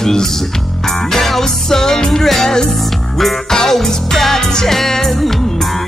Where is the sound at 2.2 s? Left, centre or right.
Centre.